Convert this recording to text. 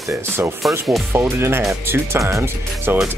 This. So first we'll fold it in half 2 times so it's